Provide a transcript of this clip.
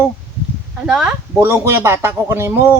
Ano? Bul-ong ko ya bata ko kanimo.